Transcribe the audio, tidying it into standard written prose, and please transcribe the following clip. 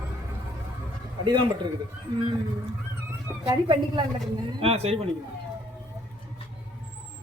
அடிதான் பட்டிருக்குது. சரி பண்ணிக்கலாம் இல்லைங்க? ஆ, சரி பண்ணிக்கலாம்.